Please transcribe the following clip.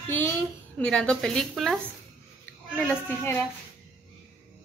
Y mirando películas. De las tijeras.